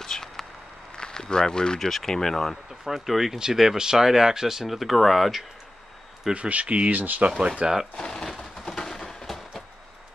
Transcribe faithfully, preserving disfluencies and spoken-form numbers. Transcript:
The driveway we just came in on. At the front door, you can see they have a side access into the garage. Good for skis and stuff like that.